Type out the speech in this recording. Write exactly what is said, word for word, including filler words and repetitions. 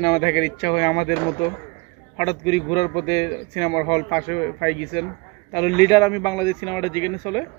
Cinema দেখার ইচ্ছা হয় আমাদের মতো, হঠাৎ করে ঘোরার পথে সিনেমার হল পাশে পাই গেছেন, তাহলে লিডার আমি বাংলাদেশ সিনেমাটা যেখানে চলে।